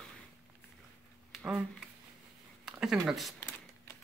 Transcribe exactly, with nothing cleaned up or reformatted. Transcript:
Um, I think that's.